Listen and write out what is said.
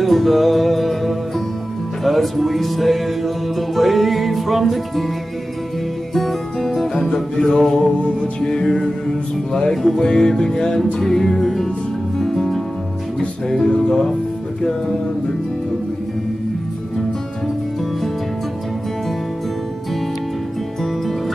As we sailed away from the quay, and amid all the cheers, flag waving and tears, we sailed off for Gallipoli.